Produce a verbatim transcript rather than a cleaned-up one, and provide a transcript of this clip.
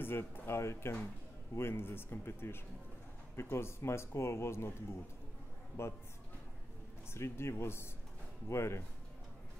That I can win this competition because my score was not good, but three D was very.